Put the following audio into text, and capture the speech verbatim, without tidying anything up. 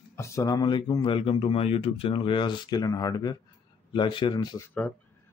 Assalamu alaikum, welcome to my YouTube channel Ghiyas Scale and Hardware. Like, share and subscribe.